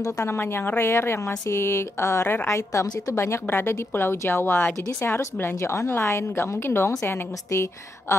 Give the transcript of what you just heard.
Untuk tanaman yang rare, yang masih rare items itu banyak berada di Pulau Jawa. Jadi saya harus belanja online. Nggak mungkin dong saya naik mesti.